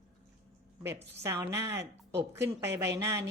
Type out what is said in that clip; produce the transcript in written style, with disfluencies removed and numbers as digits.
แบบซาวน่าอบขึ้นไปใบหน้า